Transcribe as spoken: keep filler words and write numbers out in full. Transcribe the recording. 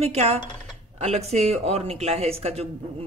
क्या अलग से और निकला है इसका जो।